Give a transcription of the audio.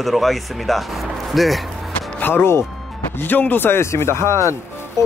보도록 하겠습니다. 네, 바로 이 정도 사이즈입니다. 한